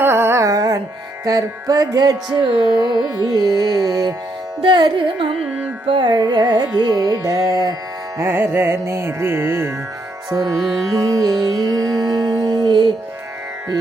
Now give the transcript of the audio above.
கற்பகச்சூவி தருமம் பழகிட அறநெறி சொல்லியே.